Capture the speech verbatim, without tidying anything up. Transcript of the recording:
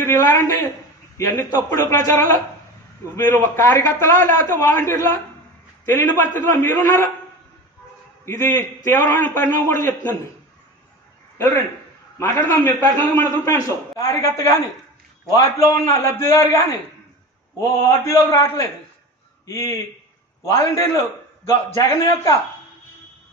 మీరు ఇలా అండి, ఇవన్నీ తప్పుడు ప్రచారాలు. మీరు ఒక కార్యకర్తలా లేకపోతే వాలంటీర్లా తెలియని పరిస్థితిలో మీరున్నారా? ఇది తీవ్రమైన పరిణామం కూడా చెప్తున్నాను. వెళ్ళండి మాట్లాడదాం, మీరు పర్సనల్గా మాట్లాడుతున్న ఫ్రెండ్స్. కార్యకర్త కానీ వార్డులో ఉన్న లబ్ధిదారు కానీ ఓ వార్డులోకి రావట్లేదు. ఈ వాలంటీర్లు జగన్ యొక్క.